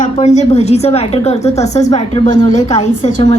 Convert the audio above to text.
आपण जे भजीचं बॅटर करतो तसंच बॅटर बनवलं आहे, काहीच त्याच्यामध्ये.